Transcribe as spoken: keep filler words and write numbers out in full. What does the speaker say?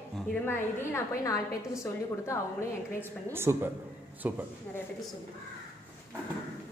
இது மாதிரி இதையும் நான் போய் நாலு பேர்த்துக்கு சொல்லி கொடுத்து அவங்களையும் என்கரேஜ் பண்ணி சூப்பர் சூப்பர். நிறைய பேருக்கு சொல்லி.